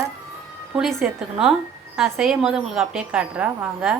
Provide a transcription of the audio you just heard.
புளி சேர்த்துக்கணும். நான் செய்யும் போது உங்களுக்கு அப்படியே காட்டுறேன் வாங்க.